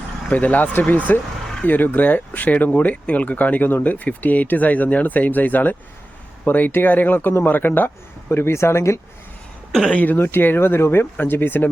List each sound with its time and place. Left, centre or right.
0.3 s speech: left
9.9 s speech: left